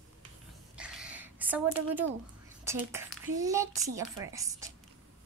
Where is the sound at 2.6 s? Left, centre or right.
Centre.